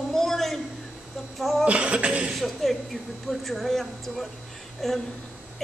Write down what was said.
Morning, the fog would be so thick you could put your hand through it. And